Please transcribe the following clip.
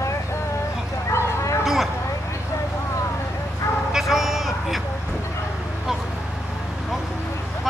Doe maar. Zo, hier. Hoog. Hoog.